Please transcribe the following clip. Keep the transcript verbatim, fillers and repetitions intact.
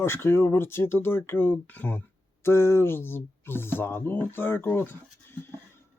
Важко його вертіти так от. От. Теж ззаду отак от.